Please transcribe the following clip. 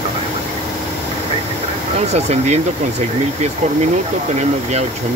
Estamos ascendiendo con 6000 pies por minuto, tenemos ya 8000.